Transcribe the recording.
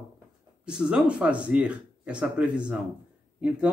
Precisamos fazer essa previsão. Então,